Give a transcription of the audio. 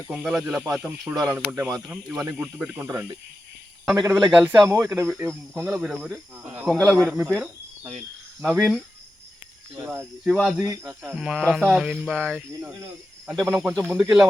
కొంగల జలపాతం చూడాలనుకుంటే మాత్రం ఇవన్నీ గుర్తుపెట్టుకుంటారండి. మనం ఇక్కడ వీళ్ళ కలిసాము. ఇక్కడ కొంగల వీరు, కొంగల వీరు, మీ పేరు? నవీన్, శివాజీ, ప్రసాద్. నవీన్ బాయ్. అంటే మనం కొంచెం ముందుకెళ్ళాం.